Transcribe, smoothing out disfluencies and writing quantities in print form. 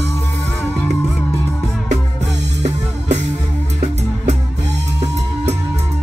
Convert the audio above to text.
(no speech)